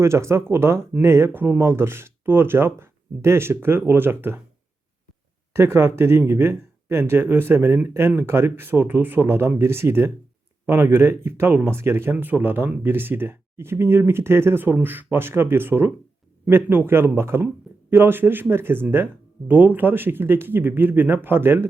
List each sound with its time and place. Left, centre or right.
0.0 s speech: right
5.5 s speech: right